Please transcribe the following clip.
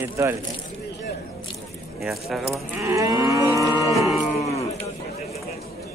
7 oylik. Yaxshi og'alar.